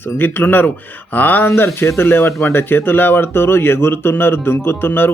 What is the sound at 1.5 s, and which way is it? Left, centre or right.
Speech, left.